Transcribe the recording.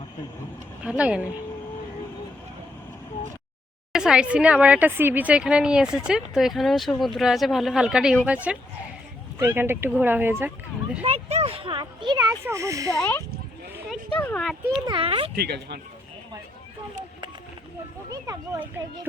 ভালো লাগে না। সাইড সিনে আবার একটা সি বিচ এখানে নিয়ে এসেছে, তো এখানেও সমুদ্র আছে, ভালো হালকা ঢেউ আছে। তো এখানটা একটু ঘোরা হয়ে যাক আমাদের। একটু হাতি না সমুদ্রে, একটু হাতি না। ঠিক আছে, হ্যাঁ। চলো।